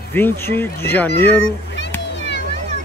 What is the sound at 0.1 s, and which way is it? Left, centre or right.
Speech, centre.